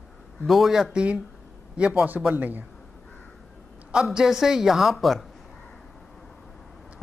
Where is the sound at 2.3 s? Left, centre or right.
Right.